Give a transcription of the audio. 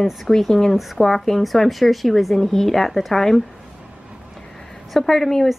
And squeaking and squawking, so I'm sure she was in heat at the time. So part of me was